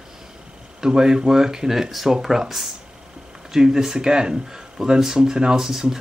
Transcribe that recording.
the way of working it. So perhaps do this again, but then something else and something.